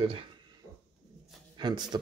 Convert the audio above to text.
Hence the